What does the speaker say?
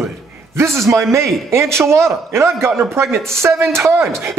This is my maid, Ancellotta, and I've gotten her pregnant 7 times.